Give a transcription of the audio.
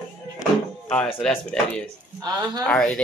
All right, so that's what that is. Uh-huh. All right.